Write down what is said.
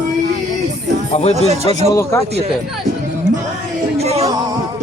А ви без молока п'єте?